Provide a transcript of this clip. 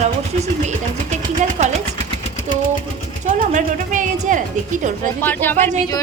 অবশ্যই শিখবে, এটা হচ্ছে টেকনিক্যাল কলেজ। তো চলো আমরা টোটো পেয়ে গেছি, আর দেখি টোটোটা যদি ওপার যায় তো।